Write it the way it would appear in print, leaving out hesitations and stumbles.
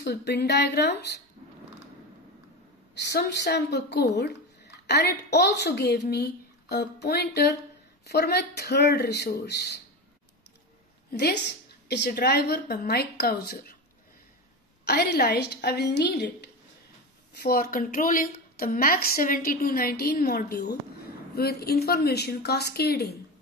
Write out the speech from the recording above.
Pin diagrams, some sample code, and it also gave me a pointer for my third resource. This is a driver by Mike Kauser. I realized I will need it for controlling the MAX 7219 module with information cascading.